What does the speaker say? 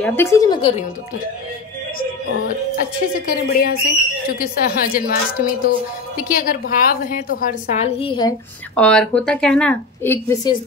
आप देख लीजिए मैं कर रही हूँ तब तक, और अच्छे से करें बढ़िया से, क्योंकि जन्माष्टमी तो देखिए अगर भाव है तो हर साल ही है। और होता क्या है ना, एक विशेष।